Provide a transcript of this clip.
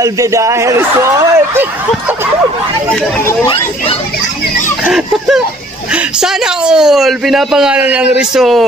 Alvedahe Resort. Sana all, pinapangalan ng resort.